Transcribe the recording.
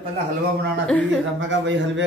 पहले हलवा बनाना चाहिए था। मैं कहा भाई हलवे।